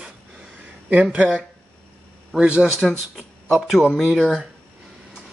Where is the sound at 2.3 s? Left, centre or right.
Centre.